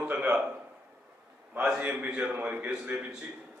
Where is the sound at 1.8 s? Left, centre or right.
Centre.